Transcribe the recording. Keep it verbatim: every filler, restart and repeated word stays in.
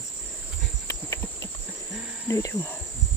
Đối thủ.